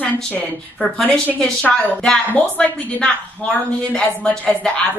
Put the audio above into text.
Attention for punishing his child that most likely did not harm him as much as the average.